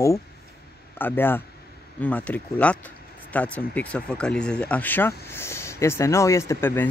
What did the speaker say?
Abia înmatriculat. Stați un pic să focalizeze așa. Este nou, este pe benzină.